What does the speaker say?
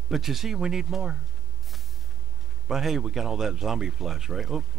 But you see, we need more. But hey, we got all that zombie flesh, right? Oh,